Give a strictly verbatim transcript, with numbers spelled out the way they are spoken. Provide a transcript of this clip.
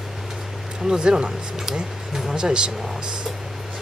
ハンドゼロなんですもんね。マナチャージします。